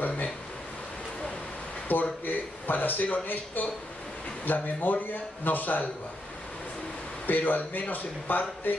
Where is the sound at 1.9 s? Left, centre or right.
Left.